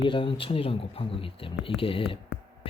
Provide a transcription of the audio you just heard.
100이랑 1000이랑 곱한 거기 때문에 이게.